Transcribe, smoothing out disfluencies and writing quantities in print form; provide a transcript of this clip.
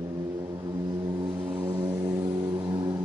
(no speech)